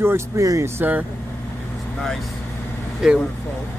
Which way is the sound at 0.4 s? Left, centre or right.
Right.